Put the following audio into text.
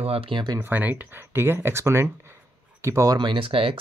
आपके यहाँ पे इनफाइनाइट, ठीक है, एक्सपोनेंट की पावर माइनस का x।